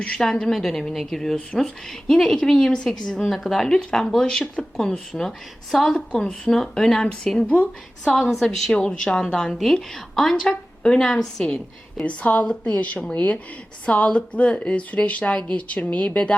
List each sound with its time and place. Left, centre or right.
0.0 s speech: left
0.3 s a woman's voice: centre
7.4 s a woman's voice: left
8.1 s a woman's voice: centre
12.0 s speech: left